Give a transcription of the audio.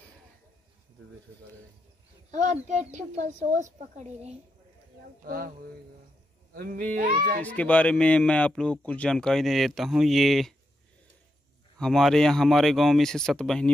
इसके बारे में मैं आप लोगों को कुछ जानकारी दे देता हूँ। ये हमारे यहाँ हमारे गांव में इसे सतबहिनी।